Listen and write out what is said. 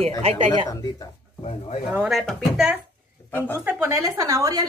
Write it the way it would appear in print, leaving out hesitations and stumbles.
Ahí está ya. Tandita. Bueno, ahí va. Ahora de papitas. Quien guste ponerle zanahoria.